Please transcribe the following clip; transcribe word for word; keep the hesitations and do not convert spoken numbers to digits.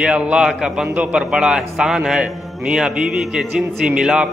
ये अल्लाह का बंदों पर बड़ा एहसान है। मियाँ बीवी के जिनसी मिलाप।